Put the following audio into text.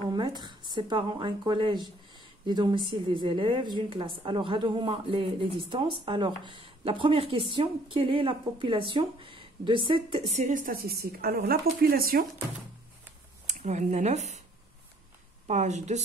En mètres séparant un collège des domiciles des élèves d'une classe. Alors, هادو هما les distances. Alors, la première question, quelle est la population de cette série statistique? Alors, la population, on a 9, page.